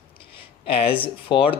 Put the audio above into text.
As for